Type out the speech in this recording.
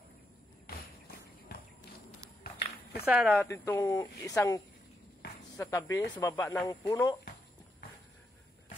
Umpisa natin itong isang sa tabi, sa baba ng puno.